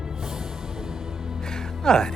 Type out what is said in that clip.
All right.